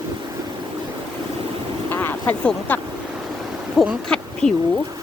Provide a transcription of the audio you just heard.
ผสมกับ ผงขัดผิว